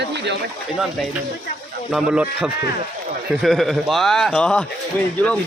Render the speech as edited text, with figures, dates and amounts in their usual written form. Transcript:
ไปนอนไป นอนบนรถครับ บ่ อ๋อ มืออยู่ลง